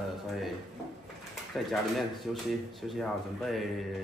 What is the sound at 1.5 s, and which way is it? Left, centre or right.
Speech, centre.